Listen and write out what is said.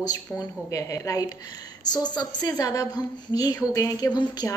Postpone हो गया है, राइट। सो सबसे ज़्यादा अब हम ये हो गए हैं कि अब हम क्या